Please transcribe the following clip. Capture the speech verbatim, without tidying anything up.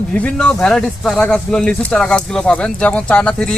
বিভিন্ন ভ্যারাইটিস চারা গাছগুলো, লিচু চারা গাছগুলো পাবেন, যেমন চায়না থ্রি।